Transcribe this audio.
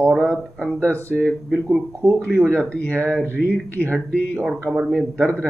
औरत अंदर से बिल्कुल खोखली हो जाती है, रीढ़ की हड्डी और कमर में दर्द।